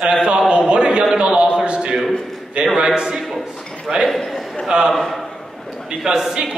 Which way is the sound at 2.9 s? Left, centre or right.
Centre.